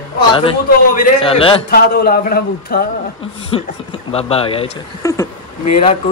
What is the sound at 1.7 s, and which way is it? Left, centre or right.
A man's voice, left.